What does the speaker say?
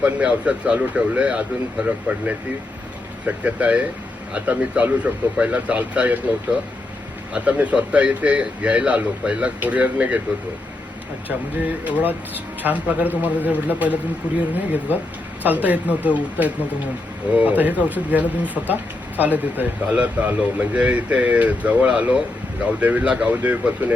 पण मी औषध चालू ठेवलं आहे, अजून फरक पडण्याची शक्यता आहे. आता मी चालू शकतो, पहिला चालता येत नव्हतं. आता मी स्वतः इथे घ्यायला आलो, पहिला कुरिअरने घेत होतो. अच्छा, म्हणजे एवढा छान प्रकारे तुम्हाला रिझल्ट भेटला. पहिला तुम्ही कुरिअरने घेत होता, चालता येत नव्हतं, उठता येत नव्हतं म्हणून. हो. आता हेच औषध घ्यायला तुम्ही स्वतः चालत येत आहे. चालत आलो, म्हणजे इथे जवळ आलो गावदेवीला, गावदेवीपासून.